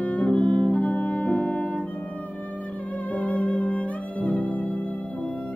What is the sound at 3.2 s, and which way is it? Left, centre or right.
Music, left.